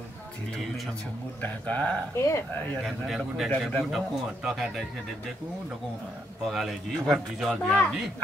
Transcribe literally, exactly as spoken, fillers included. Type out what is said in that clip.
झिठु छंगु ढाका या डाकु डाकु डाकु डकु टका डाकु डाकु डकु पगाले जी डिजल बियानी।